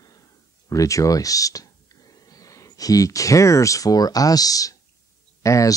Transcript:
rejoiced. He cares for us as